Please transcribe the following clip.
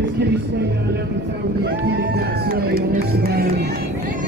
It's Kenny Sway, y'all. Y'all can follow me at Kenny.Sway on Instagram.